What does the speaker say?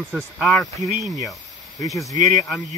Are perennial, which is very unusual.